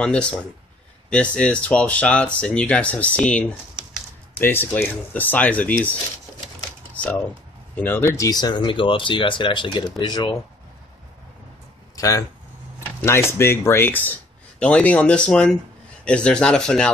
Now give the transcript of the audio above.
On this one. This is 12 shots, and you guys have seen basically the size of these. So, you know, they're decent. Let me go up so you guys could actually get a visual. Okay. Nice big breaks. The only thing on this one is there's not a finale.